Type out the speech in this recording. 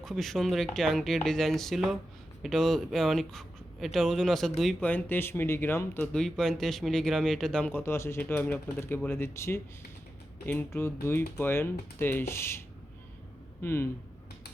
খুবই সুন্দর একটি আংটির ডিজাইন ছিল। এটাও অনেক, এটার ওজন আছে 2.23 মিলিগ্রাম। তো 2.23 মিলিগ্রামে এটার দাম কত আসে সেটাও আমি আপনাদেরকে বলে দিচ্ছি, ইন্টু 2.23।